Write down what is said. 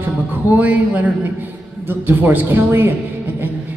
McCoy, Leonard DeForest Kelley, and